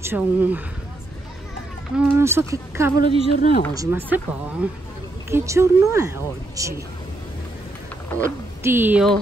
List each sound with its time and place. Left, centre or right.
0.0 s speech: centre
2.0 s speech: centre
3.0 s speech: left
3.7 s speech: centre
8.6 s speech: centre